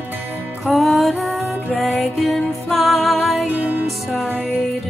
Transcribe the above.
Caught a dragonfly inside.